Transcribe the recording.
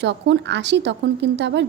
যখন আসি তখন কিন্তু আবার।